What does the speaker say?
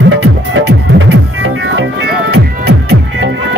(no speech)